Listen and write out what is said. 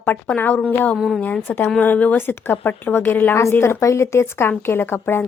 पटपण आवरून घ्यावं म्हणून यांचं, त्यामुळे व्यवस्थित कपाट वगैरे लावून दिलं. तर पहिले तेच काम केलं कपड्यांचं.